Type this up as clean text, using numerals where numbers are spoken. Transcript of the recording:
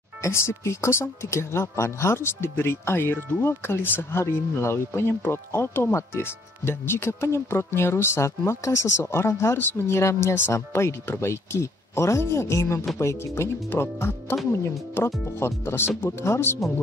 SCP-038 harus diberi air 2 kali sehari melalui penyemprot otomatis, dan jika penyemprotnya rusak, maka seseorang harus menyiramnya sampai diperbaiki. Orang yang ingin memperbaiki penyemprot atau menyemprot pohon tersebut harus menggunakan